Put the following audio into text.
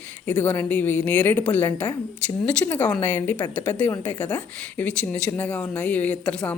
ఇదిగోనండి, ఇవి నేరేడు పళ్ళు అంట. చిన్న చిన్నగా ఉన్నాయండి, పెద్ద పెద్దవి ఉంటాయి కదా, ఇవి చిన్న చిన్నగా ఉన్నాయి. ఇవి ఇత్తడి.